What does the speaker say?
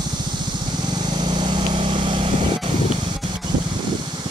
(no speech)